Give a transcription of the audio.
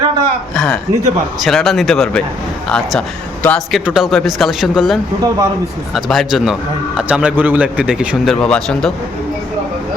হ্যাঁ। নিতে পারবে। সেরাটা নিতে পারবে। আচ্ছা, তো আজকে টোটাল কয় পিস কালেকশন করলেন? Total 12 piece. আচ্ছা, ভাইয়ের জন্য। আচ্ছা, আমরা গরুগুলো একটু দেখি সুন্দরভাবে, আসুন তো।